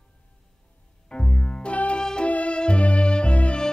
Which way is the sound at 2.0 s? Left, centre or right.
Centre.